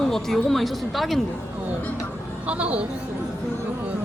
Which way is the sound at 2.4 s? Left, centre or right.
Right.